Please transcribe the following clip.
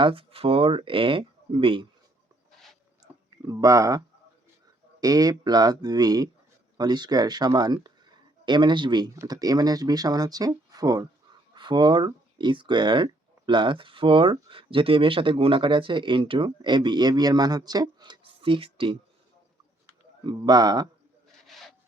4ab বা a plus b whole square সমান এ minus B, অর্থাৎ এ মাইনাস বি সমান হচ্ছে 4, 4 square plus 4, যেহেতু এ বি এর সাথে গুণ আকারে আছে, into A B, A B এর মান হচ্ছে 60 বা।